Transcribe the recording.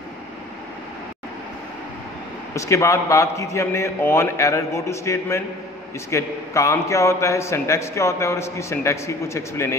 उसके बाद बात की थी हमने on error go to statement, इसके काम क्या होता है, सिंटैक्स क्या होता है और इसकी सिंटैक्स की कुछ एक्सप्लेनेशन।